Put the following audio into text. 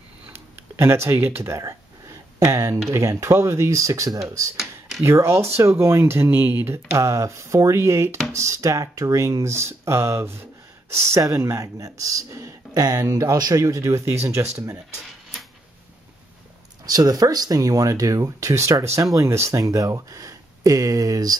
And that's how you get to there. And again, 12 of these, 6 of those. You're also going to need 48 stacked rings of 7 magnets. And I'll show you what to do with these in just a minute. So the first thing you want to do to start assembling this thing, though, is